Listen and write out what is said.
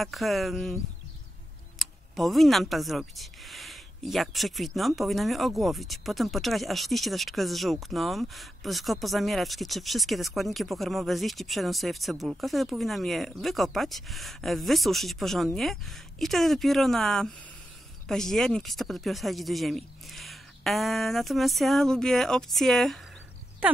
Tak, powinnam tak zrobić. Jak przekwitną, powinnam je ogłowić. Potem poczekać, aż liście troszeczkę zżółkną, wszystko pozamierać, czy wszystkie te składniki pokarmowe z liści przejdą sobie w cebulkę. Wtedy powinnam je wykopać, wysuszyć porządnie i wtedy dopiero na październik, listopad dopiero sadzić do ziemi. Natomiast ja lubię opcję tam.